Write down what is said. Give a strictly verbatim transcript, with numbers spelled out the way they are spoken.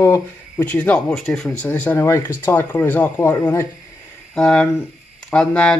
Which is not much difference to this anyway, because Thai curries are quite runny. Um, and then